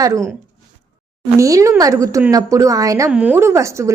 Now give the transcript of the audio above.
నీళ్లు మరుగుతున్నప్పుడు ఆయన మూడు వస్తువులు.